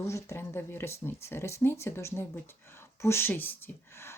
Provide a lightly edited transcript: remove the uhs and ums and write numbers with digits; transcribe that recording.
Дуже трендові ресницы. Ресницы должны бути пушисті.